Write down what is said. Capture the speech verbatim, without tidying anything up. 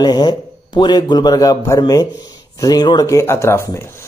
हैं पूरे गुलबर्गा भर में रिंग रोड के अतराफ में।